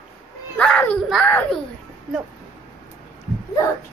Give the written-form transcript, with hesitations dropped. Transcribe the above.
Mommy, Mommy. Look. Look.